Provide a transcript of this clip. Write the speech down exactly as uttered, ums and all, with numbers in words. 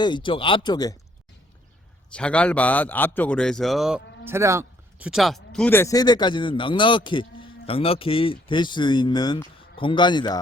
이쪽 앞쪽에 자갈밭 앞쪽으로 해서 차량 주차 두 대, 세 대까지는 넉넉히 넉넉히 될 수 있는 공간이다.